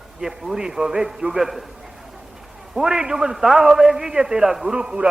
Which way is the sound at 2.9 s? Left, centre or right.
Centre.